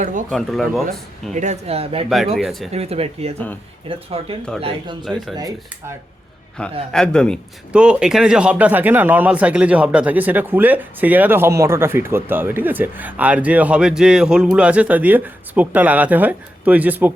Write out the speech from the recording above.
Controller box, এটা battery আছে। এর ভিতরে ব্যাটারি আছে। এটা throttle, light on Throttle, light on switch, light switch. আর হ্যাঁ, একদমই। তো এখানে যে হবটা থাকে না, নর্মাল সাইকেলে যে হবটা থাকে, সেটা খুলে সেই জায়গাতে হব মোটরটা ফিট করতে হবে, ঠিক আছে? আর যে হবের যে হোলগুলো আছে তা দিয়ে স্পোকটা লাগাতে হয়। তো এই যে স্পোক।